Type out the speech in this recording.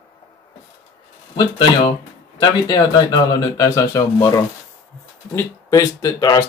Mutta joo, tämä video taitaa olla nyt tässä, se on moro. Nyt piste taas.